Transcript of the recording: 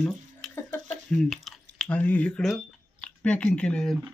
आणि इकडं पॅकिंग केलं.